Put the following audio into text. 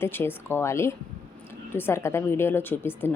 చేసుకోవాలి. చూసారు కదా, వీడియోలో చూపిస్తున్నా.